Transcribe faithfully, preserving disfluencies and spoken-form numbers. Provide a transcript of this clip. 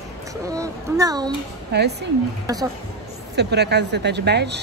Hum, não. É sim. Eu só... Se por acaso você tá de bad?